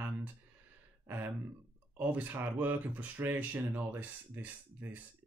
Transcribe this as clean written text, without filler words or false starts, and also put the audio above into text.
And all this hard work and frustration and all this